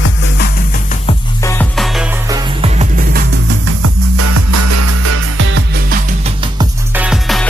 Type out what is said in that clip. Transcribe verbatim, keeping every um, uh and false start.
(no speech)